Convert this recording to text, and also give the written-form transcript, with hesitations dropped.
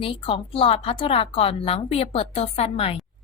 นี้ของพลอย ภัทรากร หลังเวียร์เปิดตัวแฟนใหม่